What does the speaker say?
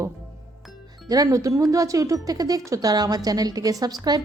যারা নতুন বন্ধু আছে ইউটিউব থেকে দেখছো, তারা আমার চ্যানেলটিকে সাবস্ক্রাইব।